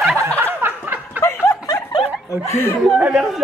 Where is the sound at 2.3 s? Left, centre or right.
Left.